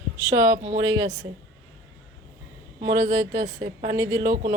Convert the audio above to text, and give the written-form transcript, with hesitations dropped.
সব মরে গেছে, মরে যাইতেছে। পানি দিলেও কোনো।